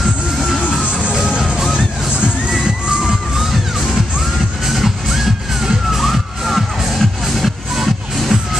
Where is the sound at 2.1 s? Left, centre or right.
Right.